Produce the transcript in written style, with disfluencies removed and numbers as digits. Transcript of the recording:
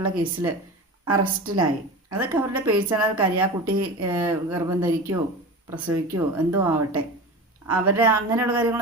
കേസിൽ അറസ്റ്റിലായി. അതൊക്കെ അവരുടെ പേഴ്സണൽ കാര്യം. ആ കുട്ടി ഗർഭം ധരിക്കുകയോ പ്രസവിക്കുകയോ എന്തോ ആവട്ടെ, അവരുടെ അങ്ങനെയുള്ള കാര്യങ്ങൾ.